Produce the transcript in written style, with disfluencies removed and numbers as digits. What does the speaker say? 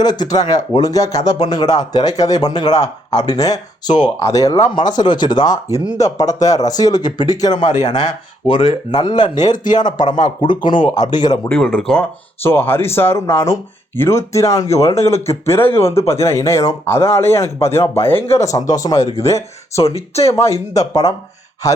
திட்டுறாங்க, ஒழுங்காக கதை பண்ணுங்கடா, திரைக்கதை பண்ணுங்கடா அப்படின்னு. ஸோ அதையெல்லாம் மனசில் வச்சுட்டு தான் இந்த படத்தை ரசிகர்களுக்கு பிடிக்கிற மாதிரியான ஒரு நல்ல நேர்த்தியான படமாக கொடுக்கணும் அப்படிங்கிற முடிவில் இருக்கும். ஸோ ஹரிசாரும் நானும் 24 வருடங்களுக்கு பிறகு வந்து பார்த்தீங்கன்னா இணையறோம். அதனாலேயே எனக்கு பார்த்தீங்கன்னா பயங்கர சந்தோஷமாக இருக்குது. ஸோ நிச்சயமாக இந்த படம்.